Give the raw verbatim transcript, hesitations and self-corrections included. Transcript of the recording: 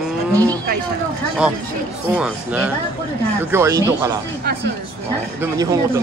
会社。あ、そうなんですね。今日はインドから。あ、そうです。あ、でも日本語って。